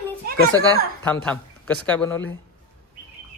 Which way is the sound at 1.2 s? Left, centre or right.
Centre.